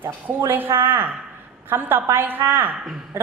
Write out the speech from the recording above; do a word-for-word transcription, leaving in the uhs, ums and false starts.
จับคู่เลยค่ะ คำต่อไปค่ะ